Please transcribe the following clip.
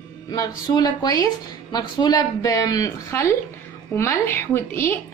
مغسولة كويس، مغسولة بخل وملح ودقيق.